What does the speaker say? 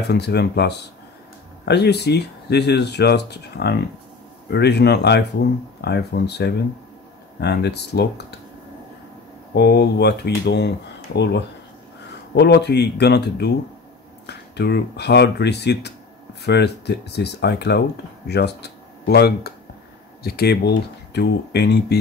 iPhone 7 Plus. As you see, this is just an original iPhone 7, and it's locked. All what we gonna to do to hard reset first this iCloud, just plug the cable to any